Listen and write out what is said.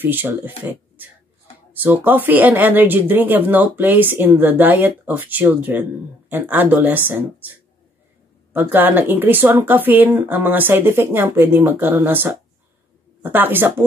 Beneficial effect. So, coffee and energy drink have no place in the diet of children and adolescent. Pagka nag-increase ang caffeine, ang mga side effect niya, pwedeng magkaroon na sa atake sa puso.